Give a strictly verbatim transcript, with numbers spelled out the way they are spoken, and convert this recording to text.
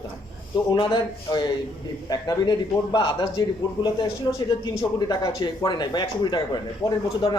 তো ওনাদের ওই একনাবিনের রিপোর্ট বা আদার্স যে রিপোর্টগুলোতে এসেছিলো, সেটা তিনশো কোটি টাকা সে করে নাই বা একশো কোটি টাকা করে নাই। পরের বছর ধরেন।